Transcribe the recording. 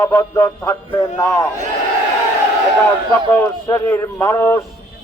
সীমাবদ্ধ থাকবে না। এটা সকল শ্রেণীর মানুষ।